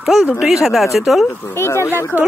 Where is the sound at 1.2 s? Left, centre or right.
Left.